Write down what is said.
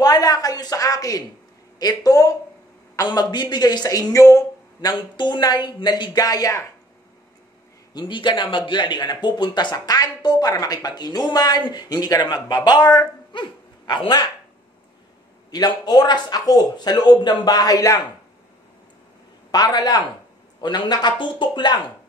Maniwala kayo sa akin, ito ang magbibigay sa inyo ng tunay na ligaya. Hindi ka na pupunta sa kanto para makipag-inuman, hindi ka na magbabar. Ako nga, ilang oras ako sa loob ng bahay lang. Para lang, o nang nakatutok lang.